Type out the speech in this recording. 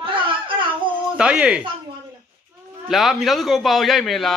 အဲ့ဒါဟို တားရေ စောင့်နေသွားသေးလား။ လာမိသားစုကုန်ပါအောင်ရိုက်မယ်လား။